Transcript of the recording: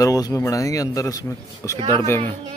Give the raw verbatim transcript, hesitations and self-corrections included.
उसमें बनाएंगे अंदर, उसमें उसके दड़बे में।